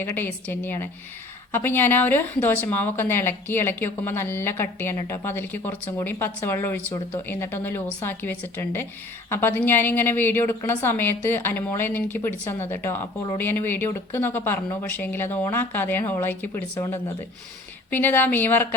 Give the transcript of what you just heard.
Taste തന്നെയാണ്. അപ്പം ഞാൻ ആ ഒരു ദോശമാവൊക്കെ ഒന്ന് ഇളക്കി ഇളക്കി വെക്കുമ്പോൾ നല്ല കട്ടിയാണ് കേട്ടോ. അപ്പോൾ അതിലേക്ക് കുറച്ചും കൂടി പച്ചവെള്ളം ഒഴിച്ചു കൊടുത്തു. എന്നിട്ടൊന്ന് ലൂസാക്കി വെച്ചിട്ടുണ്ട്. അപ്പോൾ അത് ഞാനിങ്ങനെ വീഡിയോ എടുക്കുന്ന സമയത്ത് അനുമോളെ എനിക്ക് പിടിച്ചു തന്നത് കേട്ടോ. അപ്പോൾ അവളോട് ഞാൻ വീഡിയോ എടുക്കുന്നൊക്കെ പറഞ്ഞു. പക്ഷേ എങ്കിൽ അത് ഓണാക്കാതെയാണ് ഓളേക്ക് പിടിച്ചുകൊണ്ട് വന്നത്. പിന്നെ ഇതാ മീൻ.